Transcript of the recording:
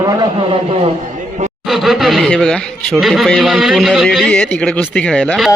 आणि हे बघा, छोटे पैलवान पूर्ण रेडी आहेत इकडे कुस्ती खेळायला.